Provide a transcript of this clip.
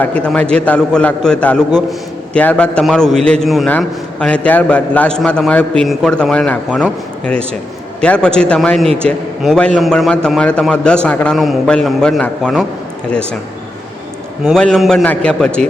બાકી તમારે જે તાલુકો લાગતો હોય તાલુકો, ત્યારબાદ તમારું વિલેજનું નામ અને ત્યારબાદ લાસ્ટમાં તમારે પિનકોડ તમારે નાખવાનો રહેશે. ત્યાર પછી તમારે નીચે મોબાઈલ નંબરમાં તમારે તમારો 10 આંકડાનો મોબાઈલ નંબર નાખવાનો રહેશે. મોબાઈલ નંબર નાખ્યા પછી.